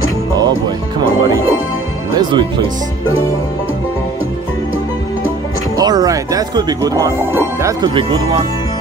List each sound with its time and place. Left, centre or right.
2.1 s speech: centre
5.8 s speech: centre